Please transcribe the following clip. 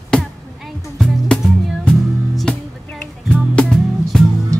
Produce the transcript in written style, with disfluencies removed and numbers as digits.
ប្រាប់ខ្លួនឯងកុំប្រឹងញញឹមជីវិតត្រូវតែខំប្រឹងជុំ។